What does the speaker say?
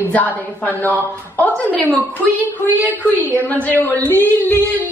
Che fanno: oggi andremo qui, qui e qui e mangeremo lì, lì e